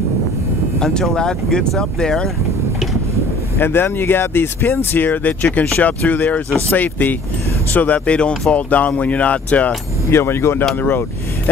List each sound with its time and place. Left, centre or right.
0.7 s speech: centre
3.5 s speech: left
10.1 s speech: left